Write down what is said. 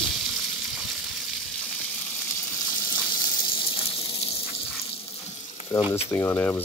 Found this thing on Amazon.